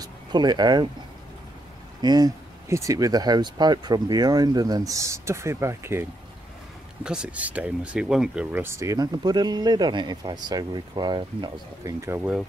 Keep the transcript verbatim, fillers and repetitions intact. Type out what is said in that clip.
Pull it out, yeah, hit it with a hose pipe from behind and then stuff it back in. Because it's stainless, it won't go rusty, and I can put a lid on it if I so require. Not as I think I will.